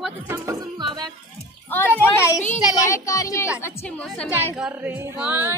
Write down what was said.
बहुत अच्छा मौसम हुआ है और चले गाइस, चले। कर रही हैं इस अच्छे मौसम में। कर रहे हैं।